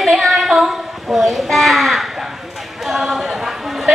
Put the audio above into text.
Với ai không? Với bà.